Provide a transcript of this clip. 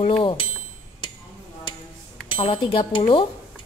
Kalau 30.